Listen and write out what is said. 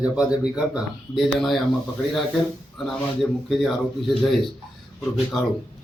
ઝપાઝપી કરતા બે જણાએ આમાં પકડી રાખેલ અને આમાં જે મુખ્ય જે આરોપી છે જયેશ ઉર્ફે કાળુ.